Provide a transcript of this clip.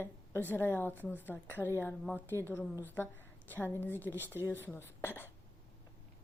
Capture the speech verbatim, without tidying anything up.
Özel hayatınızda, kariyer, maddi durumunuzda kendinizi geliştiriyorsunuz.